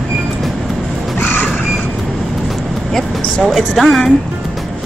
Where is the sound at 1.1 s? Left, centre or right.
Left.